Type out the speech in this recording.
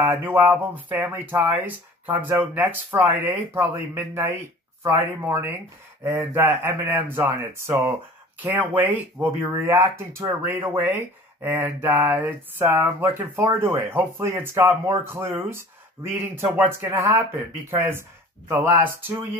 New album, Family Ties, comes out next Friday, probably midnight Friday morning, and Eminem's on it. So can't wait. We'll be reacting to it right away, and it's looking forward to it. Hopefully it's got more clues leading to what's going to happen, because the last 2